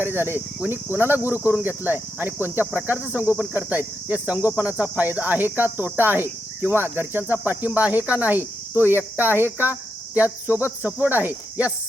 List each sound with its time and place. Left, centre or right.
0.0 s cricket: right